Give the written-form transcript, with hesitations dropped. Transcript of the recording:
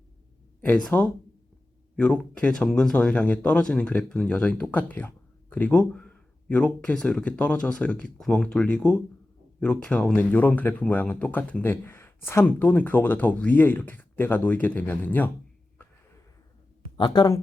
에서 이렇게 점근선을 향해 떨어지는 그래프는 여전히 똑같아요. 그리고 이렇게 해서 이렇게 떨어져서 여기 구멍 뚫리고 이렇게 나오는 이런 그래프 모양은 똑같은데 3 또는 그거보다 더 위에 이렇게 극대가 놓이게 되면은요. 아까랑